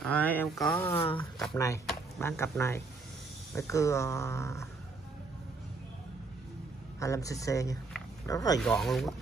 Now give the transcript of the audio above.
Đấy, em có cặp này, bán cặp này với cưa 25cc nha, nó rất là gọn luôn á.